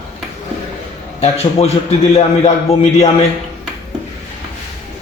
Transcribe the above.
165 দিলে আমি রাখবো মিডিয়ামে।